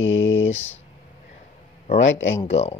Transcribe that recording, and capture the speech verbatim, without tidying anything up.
Is right angle.